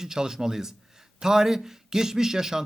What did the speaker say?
Çalışmalıyız. Tarih, geçmiş yaşantı.